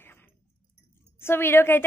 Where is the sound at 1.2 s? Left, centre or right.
Left.